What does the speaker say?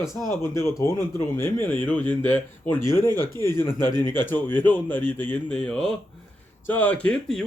사업은 되고 돈은 들어오고 매매는 이루어지는데 오늘 연애가 깨어지는 날이니까 좀 외로운 날이 되겠네요. 자, 개띠.